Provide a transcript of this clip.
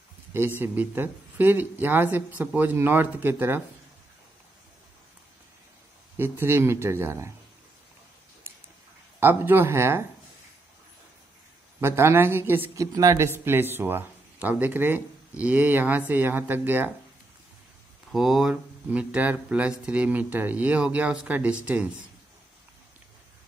ए से बी तक। फिर यहाँ से सपोज नॉर्थ के तरफ ये 3 मीटर जा रहा है। अब जो है बताना है कि कितना डिस्प्लेस हुआ। तो आप देख रहे हैं ये यहाँ से यहाँ तक गया 4 metre plus 3 metre, ये हो गया उसका डिस्टेंस।